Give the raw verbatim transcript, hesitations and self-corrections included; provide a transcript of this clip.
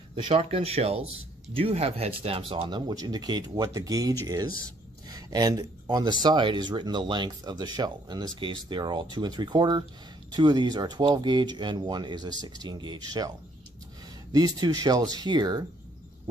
The shotgun shells do have head stamps on them, which indicate what the gauge is, and on the side is written the length of the shell. In this case, they are all two and three quarter. Two of these are twelve gauge and one is a sixteen gauge shell. These two shells here